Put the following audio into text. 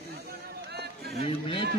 ఈ మ్యాచ్.